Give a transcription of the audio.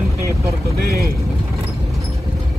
For today.